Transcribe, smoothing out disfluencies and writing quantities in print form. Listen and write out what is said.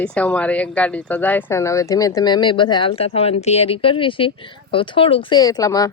છે અમારે એક ગાડી તો જાય છે અને હવે ધીમે ધીમે અમે બધા હાલતા થવાની તૈયારી કરવી છે. હવે થોડુંક છે એટલામાં.